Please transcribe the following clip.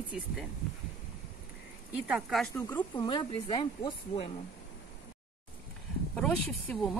Аметисты. Итак, каждую группу мы обрезаем по-своему. Проще всего мы